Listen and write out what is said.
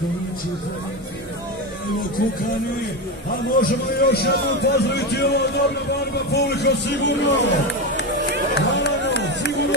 Evo Kukani, a možemo još jednom pozdraviti, ovo dobra borba, publiko, sigurno. Naravno, sigurno.